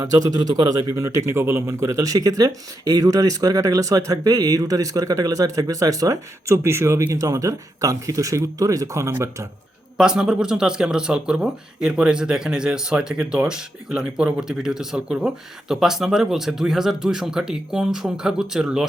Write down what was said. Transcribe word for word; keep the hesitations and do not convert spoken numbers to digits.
যত দ্রুত করা যায় বিভিন্ন টেকনিক অবলম্বন করে। তাহলে সেক্ষেত্রে এই রুট আর স্কোয়ার কাটা গেলে ছয় থাকবে, এই রুট আর স্কোয়ার কাটা গেলে চার থাকবে, চার ছয় চব্বিশে হবে কিন্তু আমাদের কাঙ্ক্ষিত সেই উত্তর, এই যে খ নাম্বারটা। পাঁচ নম্বর পর্যন্ত আজকে আমরা সলভ করব। এরপরে এই যে দেখেন, এই যে ছয় থেকে দশ, এগুলো আমি পরবর্তী ভিডিওতে সলভ করব। তো পাঁচ নম্বরে বলছে দুই হাজার দুই সংখ্যাটি কোন সংখ্যাগুচ্ছের ল।